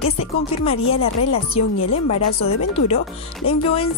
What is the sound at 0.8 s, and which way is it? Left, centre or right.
Speech, left.